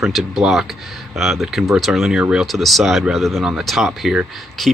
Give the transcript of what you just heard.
Printed block that converts our linear rail to the side rather than on the top here.